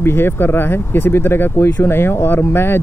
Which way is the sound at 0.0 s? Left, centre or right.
Left.